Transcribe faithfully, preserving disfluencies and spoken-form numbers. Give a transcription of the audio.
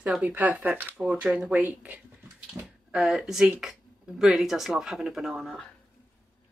They'll be perfect for during the week. Uh, Zeke really does love having a banana.